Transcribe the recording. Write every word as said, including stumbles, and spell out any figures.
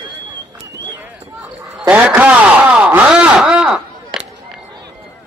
కేక. ఆ.